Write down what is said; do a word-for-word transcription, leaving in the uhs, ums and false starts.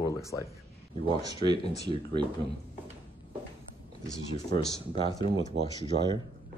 Looks like. You walk straight into your great room. This is your first bathroom with washer dryer.